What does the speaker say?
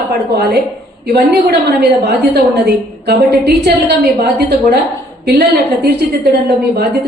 కాపాడుకోవాలి. ఇవన్నీ కూడా మన మీద బాధ్యత ఉన్నది. కాబట్టి టీచర్లుగా మీ బాధ్యత కూడా పిల్లల్ని అట్లా తీర్చిదిద్దడంలో మీ బాధ్యత.